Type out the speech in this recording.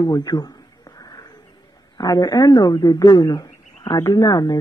Wɔ dwom. At the end of the day no, ade no a me.